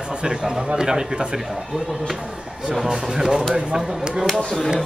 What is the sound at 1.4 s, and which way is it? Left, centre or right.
A man's voice, centre.